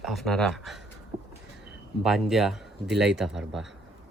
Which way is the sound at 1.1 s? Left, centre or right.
Right.